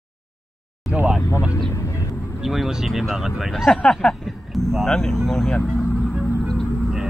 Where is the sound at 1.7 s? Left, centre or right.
Left.